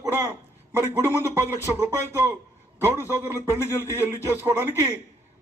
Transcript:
కూడా మరి గుడి ముందు 10 లక్షల రూపాయలతో గౌడ సోదరులు పెళ్లి చేసుకోవడానికి.